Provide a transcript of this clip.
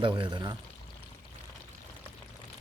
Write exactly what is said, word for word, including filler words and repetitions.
해야 되나?